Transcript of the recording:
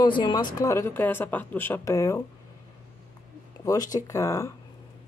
Tomzinho mais claro do que essa parte do chapéu. Vou esticar.